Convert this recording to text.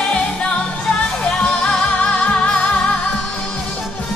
남자야.